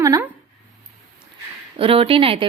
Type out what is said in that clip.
మనం రోటీని అయితే